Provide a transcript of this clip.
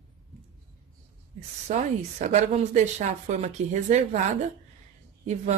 É só isso. Agora, vamos deixar a forma aqui reservada e